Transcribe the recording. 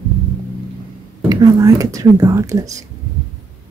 I like it regardless.